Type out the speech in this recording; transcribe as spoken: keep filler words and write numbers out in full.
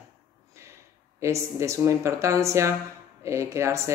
Es de suma importancia eh, quedarse.